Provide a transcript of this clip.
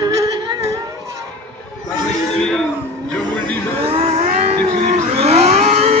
Patrick Sévilla, je vous le disais, et Philippe Sévilla.